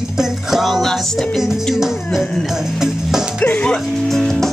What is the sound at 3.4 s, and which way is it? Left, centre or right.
Speech, left.